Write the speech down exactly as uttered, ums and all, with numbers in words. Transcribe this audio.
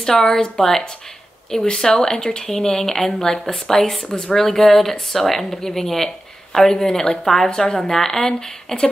Stars, but it was so entertaining and like the spice was really good, so I ended up giving it, I would have given it like five stars on that end. And